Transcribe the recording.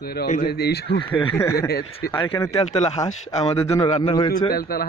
আর এখানে তেলতেলা হাঁস আমাদের জন্য রান্না হয়েছে।